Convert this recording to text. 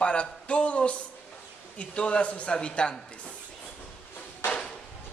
Para todos y todas sus habitantes.